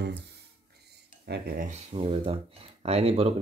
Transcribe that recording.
Oke, ini betul. Nah, ini baru.